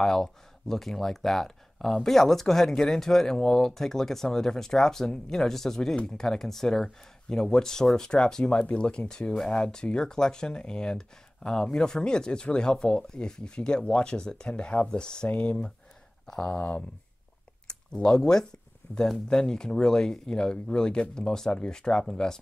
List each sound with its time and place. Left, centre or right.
0.0 s speech: centre; by 15.5 s left
16.3 s speech: centre
16.5 s speech: left